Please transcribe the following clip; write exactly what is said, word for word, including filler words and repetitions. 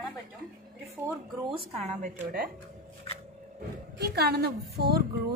കാണാൻ പറ്റും, ഒരു ഫോർ ഗ്രൂവ്സ് കാണാൻ പറ്റും ഇവിടെ. ഈ കാണുന്ന ഫോർ ഗ്രൂവ്സ്.